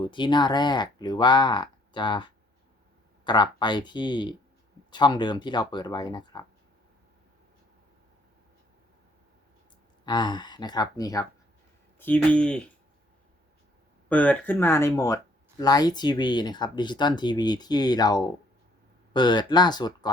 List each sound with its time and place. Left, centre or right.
0.0 s speech: left
10.1 s speech: centre
14.1 s speech: centre